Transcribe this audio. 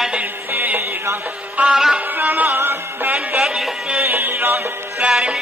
Seyran, Araqçının məndədir seyran.